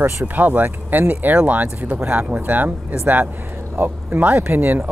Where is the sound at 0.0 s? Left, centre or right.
Right.